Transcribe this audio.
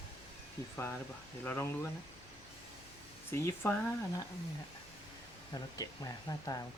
สีฟ้าหรือเปล่า เดี๋ยวเราลองดูกันนะ สีฟ้านะนี่ฮะ แล้วเราแกะมาหน้าตามันก็